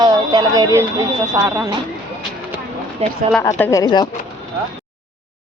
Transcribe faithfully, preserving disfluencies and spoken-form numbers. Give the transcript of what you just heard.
त्याला घरी सहारा नाही. तर चला, आता घरी जाऊ.